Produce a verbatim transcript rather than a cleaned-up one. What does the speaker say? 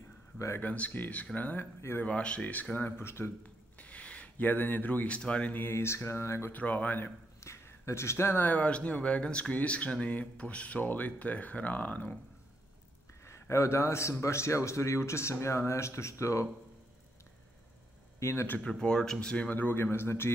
Veganske ishrane ili vaše ishrane, pošto jedenje drugih stvari nije ishrana nego trovanje. Znači, šta je najvažnije u veganskoj ishrani? Posolite hranu. Evo, danas sam baš jeo, u stvari juče sam jeo nešto što inače preporučam svima drugima. Znači,